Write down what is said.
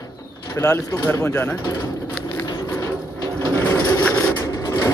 फ़िलहाल इसको घर पहुंचाना है।